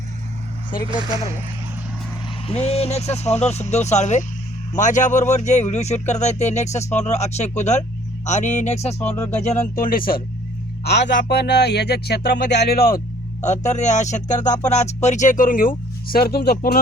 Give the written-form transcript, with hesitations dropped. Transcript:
Sir, इकडे camera. मी nexus founder Sukhdev Salve. माझ्याबरोबर जे व्हिडिओ शूट करत आहेत ते नेक्सस फाउंडर अक्षय कुदळ आणि nexus founder Gajanan Tonde sir. आज आपण या ज्या क्षेत्रामध्ये आलेलो आहोत, तर या शेतकऱ्याचा आपण आज परिचय करून घेऊ. सर, तुमचं पूर्ण